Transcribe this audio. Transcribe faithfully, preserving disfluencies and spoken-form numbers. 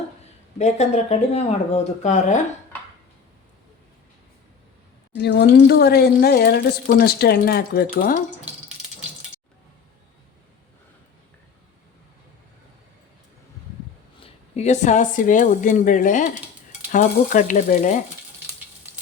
ಬೇಕಂದರೆ ಕಡಿಮೆ ಮಾಡ್ಬೋದು ಖಾರ. ಇಲ್ಲಿ ಒಂದೂವರೆಯಿಂದ ಎರಡು ಸ್ಪೂನಷ್ಟು ಎಣ್ಣೆ ಹಾಕಬೇಕು. ಈಗ ಸಾಸಿವೆ, ಉದ್ದಿನಬೇಳೆ ಹಾಗೂ ಕಡಲೆಬೇಳೆ.